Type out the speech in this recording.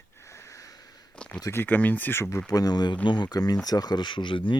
Отакі камінці, щоб ви поняли, одного камінця хорошо вже дні.